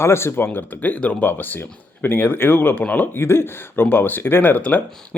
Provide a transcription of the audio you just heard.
Scholarship வாங்குறதுக்கு இது ரொம்ப அவசியம். இப்போ நீங்கள் எதுக்குள்ளே போனாலும் இது ரொம்ப அவசியம். இதே நேரத்தில்.